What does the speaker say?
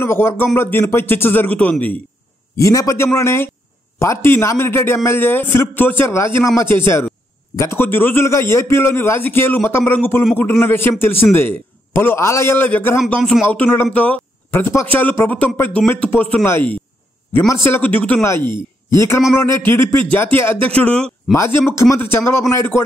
ఒక వర్గంలో దీనిపై చర్చ జరుగుతోంది. ఈ నేపథ్యంలోనే party nominated MLA Philip Tosar రాజీనామా చేశారు. గత కొద్ది రోజులుగా ఏపీలోని రాజకీయాలు మతం రంగు పులుముకుంటున్న విషయం తెలిసిందే. పలు ఆలయాల్లో విగ్రహం ధ్వంసం అవుతుండటంతో ప్రతిపక్షాలు ప్రభుత్వంపై దుమ్మెత్తిపోస్తున్నాయి, విమర్శలకు దిగుతున్నాయి. ఈ క్రమంలోనే టీడీపీ జాతీయ అధ్యక్షుడు మాజీ ముఖ్యమంత్రి చంద్రబాబు నాయుడు కూడా